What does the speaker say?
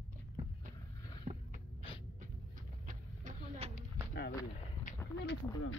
نه، برو.